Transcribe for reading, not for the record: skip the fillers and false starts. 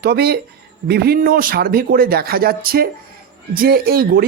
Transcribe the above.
তবে বিভিন্ন সার্ভে করে দেখা যাচ্ছে যে এই গরিব।